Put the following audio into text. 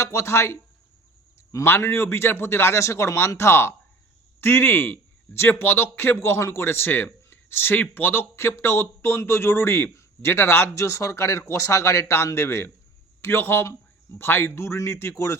কথায় মাননীয় বিচারপতি রাজাশেখর মান্থা তিনি যে পদক্ষেপ গ্রহণ করেছে সেই পদক্ষেপটা অত্যন্ত জরুরি, যেটা রাজ্য সরকারের কোষাগারে টান দেবে। কীরকম ভাই দুর্নীতি করে।